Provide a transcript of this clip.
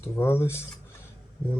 Користувались.